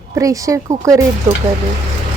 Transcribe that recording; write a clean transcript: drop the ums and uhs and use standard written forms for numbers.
Pressure কুকারের দোকানে।